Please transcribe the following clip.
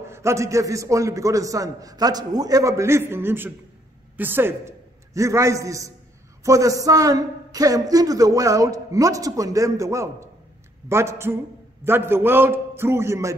that he gave his only begotten Son, that whoever believes in him should be saved. He writes this: "For the Son came into the world not to condemn the world, but to that the world through him might